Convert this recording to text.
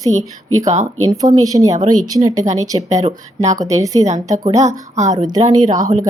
ఇక ఇన్ఫర్మేషన్ ఎవరో ఇచ్చినట్టుగానే చెప్పారు. నాకు తెలిసి ఇదంతా కూడా ఆ రుద్రాని రాహుల్.